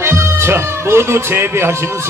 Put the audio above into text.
자, 모두 재배하시는.